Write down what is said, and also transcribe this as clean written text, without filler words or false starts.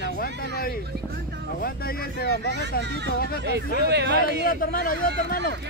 Aguántalo ahí. Aguanta ahí, Esteban. Baja tantito, baja tantito. Sube, ayuda a tu hermano, ayuda a tu hermano.